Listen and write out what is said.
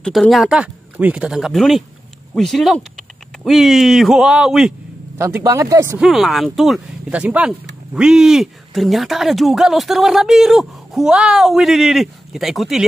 Itu ternyata. Wih, kita tangkap dulu nih. Wih, sini dong. Wih, wow, wih. Cantik banget guys. Mantul. Kita simpan. Wih, ternyata ada juga lobster warna biru. Wow, wih, wih. Kita ikuti.